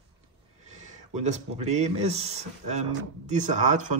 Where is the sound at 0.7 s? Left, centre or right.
Centre.